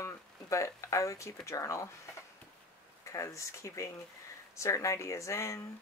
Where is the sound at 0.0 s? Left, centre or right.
Left.